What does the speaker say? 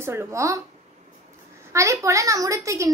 சொல்லுவோம். அதே போல நாம் உடுத்துகின்ற